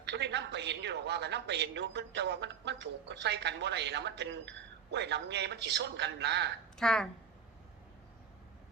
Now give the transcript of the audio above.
ก็เลยนำไปเห็นอยู่หรอกว่าก็นำไปเห็นอยู่แต่ว่ามันผูกใส่กันบ่ได้นะมันเป็นห้วยน้ำใหญ่มันสิส้นกันนะ ค่ะ